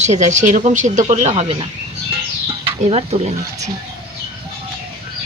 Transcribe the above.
যায়, সেই রকম সিদ্ধ করলে হবে না। এবার তুলে নিচ্ছি।